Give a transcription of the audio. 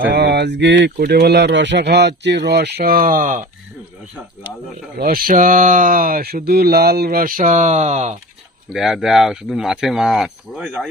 আজকে কোটেবেলা রসা খাওয়াচ্ছি, রসা রসা, শুধু লাল রসা। দেও দাও, শুধু মাছে মাছ।